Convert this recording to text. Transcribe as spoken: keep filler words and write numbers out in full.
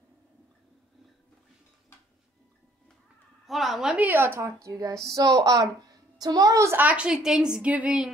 Hold on, let me uh, talk to you guys. So, um, tomorrow's actually Thanksgiving.